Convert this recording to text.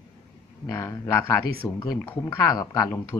นะราคาที่สูงขึ้นคุ้มค่ากับการลงทุน